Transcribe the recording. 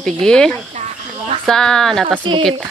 Pigi sana atas bukit.